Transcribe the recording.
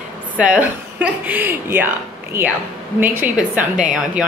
So yeah. Make sure you put something down if you